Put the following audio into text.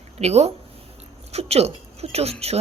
그리고 후추, 후추, 후추.